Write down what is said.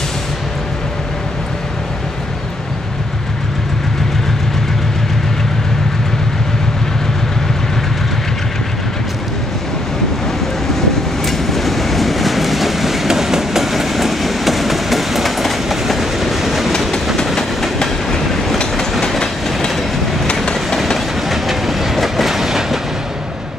(no speech)